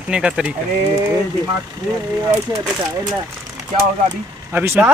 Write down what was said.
का तरीका। अरे दिमाग ऐसे बेटा, क्या होगा अभी? अब इसमें।